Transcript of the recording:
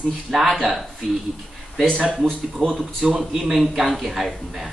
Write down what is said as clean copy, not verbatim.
Nicht lagerfähig. Deshalb muss die Produktion immer in Gang gehalten werden.